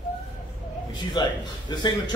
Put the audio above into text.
And she's like, this ain't a